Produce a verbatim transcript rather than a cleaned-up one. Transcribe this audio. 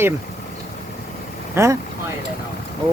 เอ็ม ฮะ ห้อยเลยเนาะ โอ้